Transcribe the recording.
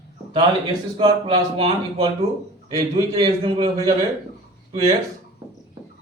তাহলে x square plus one equal to এই দুইকে এক্স গুণ করলে হয়ে যাবে টু এক্স।